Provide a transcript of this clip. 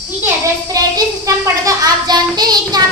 ठीक है, respiratory system पढ़ा तो आप जानते हैं कि जहाँ।